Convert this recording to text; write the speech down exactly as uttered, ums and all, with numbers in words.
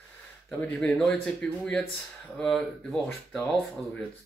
Damit ich mir die neue C P U jetzt, äh, die Woche darauf, also jetzt